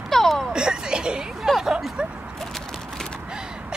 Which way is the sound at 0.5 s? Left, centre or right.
Centre.